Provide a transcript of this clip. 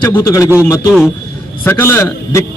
ಪಂಚಭೂತಗಳಿಗೂ ಮತ್ತು ಸಕಲ.